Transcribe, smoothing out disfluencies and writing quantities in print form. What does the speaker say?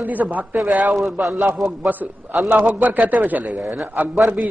जल्दी से भागते हुए आया और अल्लाह अकबर, अल्लाह अकबर कहते हुए चले गए ना। अकबर भी।